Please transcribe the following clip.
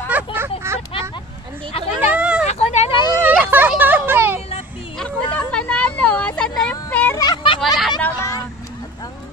Ako na naiiyak sa inyo eh. Ako na panalo. Asan na yung pera? Wala naman.